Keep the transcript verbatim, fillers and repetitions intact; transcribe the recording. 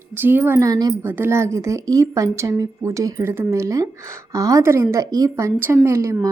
ಜೀವನನೇ ಬದಲಾಗಿದೆ ಈ ಪಂಚಮಿ ಪೂಜೆ ಹಿಡಿದ ಮೇಲೆ. ಆದ್ದರಿಂದ ಈ ಪಂಚಮಿಯಲ್ಲಿ.